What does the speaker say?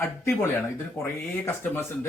അടിപൊളിയാണ്. ഇതിന് കുറേ കസ്റ്റമേഴ്സ് ഉണ്ട്.